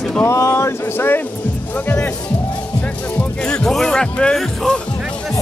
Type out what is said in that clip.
Boys, we're saying? Look at this. Check the fucking. What we're repping. Check the